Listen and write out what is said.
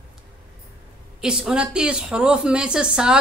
इस 29 हरूफ में से 7